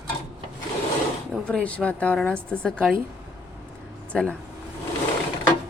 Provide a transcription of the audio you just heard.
Fresh वातावरण असतं सकाळी. चला.